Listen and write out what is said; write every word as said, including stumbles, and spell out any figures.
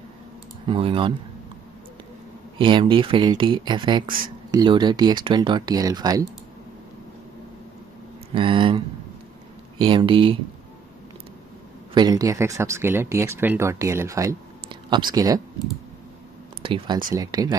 Moving on, A M D Fidelity F X loader T X twelve dot D L L file and A M D Fidelity F X upscaler T X twelve dot D L L file, upscaler, three files selected.